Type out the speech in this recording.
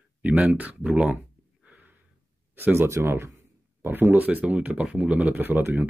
Piment Brûlant. Senzațional. Parfumul ăsta este unul dintre parfumurile mele preferate din